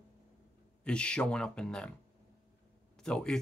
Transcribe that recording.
is showing up in them. So if